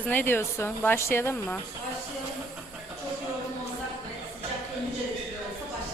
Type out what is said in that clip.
Ne diyorsun? Başlayalım mı? Başlayalım. Çok yorgun olsak ve sıcak 50 derecede olsa.